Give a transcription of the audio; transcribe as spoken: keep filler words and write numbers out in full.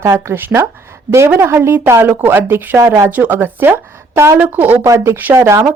ರಾಧಾಕೃಷ್ಣ, ದೇವನಹಳ್ಳಿ ತಾಲೂಕು ಅಧ್ಯಕ್ಷ ರಾಜು ಅಗಸ್ತ್ಯ, ತಾಲೂಕು ಉಪಾಧ್ಯಕ್ಷ ರಾಮ.